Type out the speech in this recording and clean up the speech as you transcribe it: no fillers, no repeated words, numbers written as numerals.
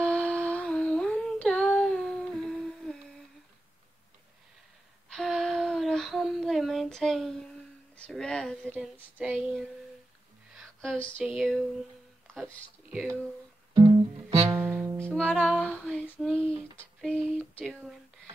I wonder how to humbly maintain this residence, staying close to you, close to you. It's what I always need to be doing.